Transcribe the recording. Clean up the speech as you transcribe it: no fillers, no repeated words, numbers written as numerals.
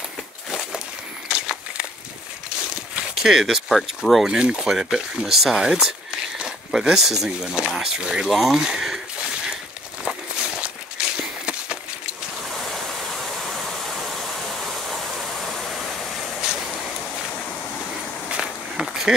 Okay, this part's growing in quite a bit from the sides, but this isn't going to last very long. Okay,